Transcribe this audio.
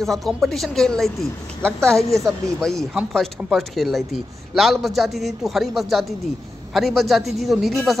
के साथ कंपटीशन खेल रही थी। लगता है ये सब भी वही हम फर्स्ट, हम फर्स्ट खेल रही थी। लाल बस जाती थी तो हरी बस जाती थी, हरी बस जाती थी तो नीली बस।